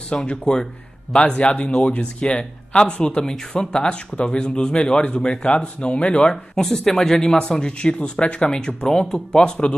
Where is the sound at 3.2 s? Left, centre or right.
Centre.